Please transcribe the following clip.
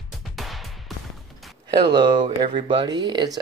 Hello everybody, it's